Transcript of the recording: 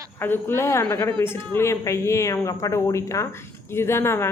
அதுக்குள்ளே அந்த கடை பேசிட்டு என் பையன் அவங்க அப்பாட்ட ஓடிட்டான். இதுதான் நான்.